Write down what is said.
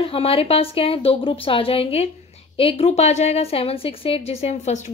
हमारे पास क्या है, दो ग्रुप्स आ जाएंगे। एक ग्रुप आ जाएगा 7 6 8 जिसे हम फर्स्ट।